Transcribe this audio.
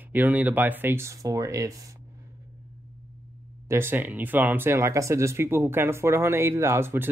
You don't need to buy fakes for if they're sitting. You feel what I'm saying? Like I said, there's people who can't afford $180, which